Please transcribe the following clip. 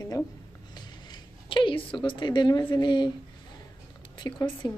Entendeu? Que é isso, gostei dele, mas ele ficou assim.